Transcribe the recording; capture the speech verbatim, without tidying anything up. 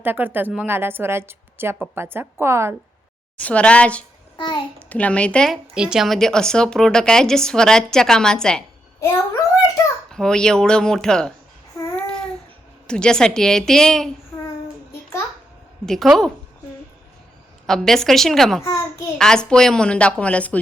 करता करताच मग आला स्वराजच्या पप्पाचा कॉल. स्वराज, काय? तुला माहित आहे, याच्यामध्ये असं प्रोडक्ट आहे जे स्वराजच्या कामाचं आहे. एवढं मोठं? हो, एवढं मोठं. हा. तुझ्यासाठी आहे ते. हा, दिका. दिखव. अभ्यास करशील का मग? हा, के. आज पोयम म्हणून दाखव मला स्कूल.